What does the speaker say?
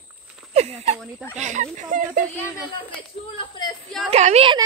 Mira qué bonita está la milpa. Dígame los rechulos preciosos. ¡Camina!